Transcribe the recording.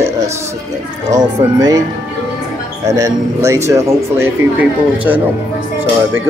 That's all from me. And then later, hopefully, a few people will turn up. So it'll be good.